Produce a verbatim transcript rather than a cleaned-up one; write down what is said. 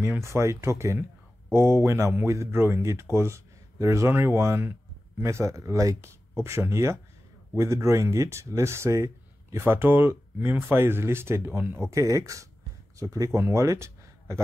MemeFi token or when I'm withdrawing it, because there is only one method, like option here, withdrawing it. Let's say if at all MemeFi is listed on O K X, so click on wallet. I can